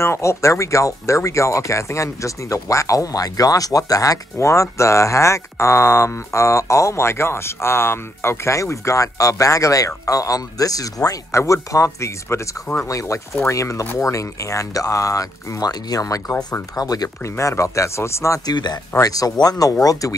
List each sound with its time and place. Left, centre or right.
0.0 s speech: left
17.2 s speech: left
18.4 s speech: left
18.9 s speech: left